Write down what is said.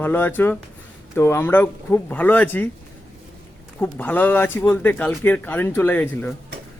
ভালো আছো। তো আমরাও খুব ভালো আছি। খুব ভালো আছি বলতে কালকের কারেন্ট চলে গেছিলো।